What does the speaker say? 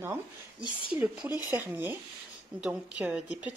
Ici, le poulet fermier, donc des petits.